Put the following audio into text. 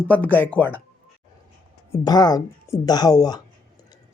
गणपत गायकवाड. भाग 10वा.